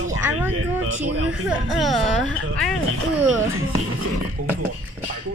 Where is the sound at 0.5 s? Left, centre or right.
Right.